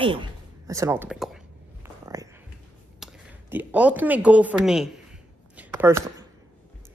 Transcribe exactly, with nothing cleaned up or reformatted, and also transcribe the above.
Bam! That's an ultimate goal. All right. The ultimate goal for me, personally,